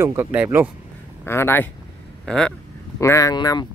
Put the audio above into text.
Luôn, cực đẹp luôn. Đây. Đó. Ngang năm.